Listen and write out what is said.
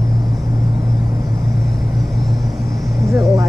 Is it light?